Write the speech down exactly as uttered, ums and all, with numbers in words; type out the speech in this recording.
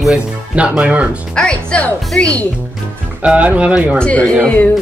With not my arms. All right, so three. Uh, I don't have any arms two, right now.